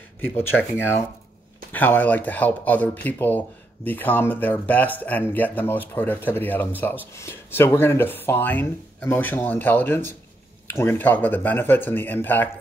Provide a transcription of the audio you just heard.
People checking out how I like to help other people become their best and get the most productivity out of themselves. So we're going to define emotional intelligence. We're going to talk about the benefits and the impact.